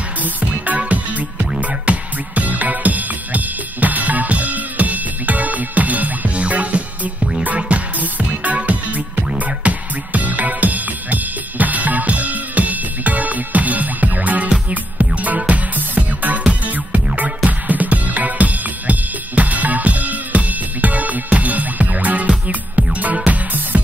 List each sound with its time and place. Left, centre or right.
0.2 s music: right